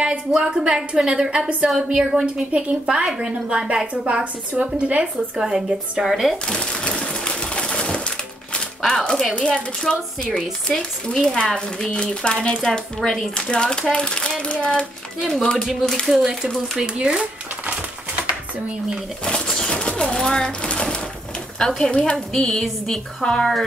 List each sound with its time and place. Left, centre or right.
0.0 s a woman's voice: centre
5.4 s a woman's voice: centre
6.3 s pigeon: centre
8.5 s a sound: centre
9.5 s a woman's voice: centre
15.1 s speech: centre
15.8 s a woman's voice: centre
16.7 s speech: centre
19.2 s a sound: centre
21.5 s a woman's voice: centre